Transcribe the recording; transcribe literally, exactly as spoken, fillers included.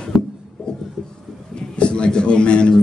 It's like the old man.